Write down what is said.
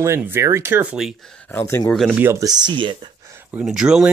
In very carefully. I don't think we're going to be able to see it. We're going to drill in.